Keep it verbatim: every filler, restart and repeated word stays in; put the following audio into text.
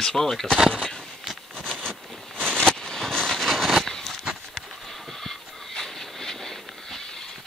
Smell like a skunk.